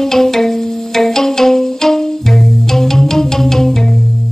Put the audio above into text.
(no speech)